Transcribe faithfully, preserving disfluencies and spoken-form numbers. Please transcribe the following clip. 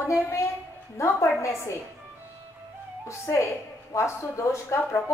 कोने में न पड़ने से उससे वास्तु दोष का प्रकोप।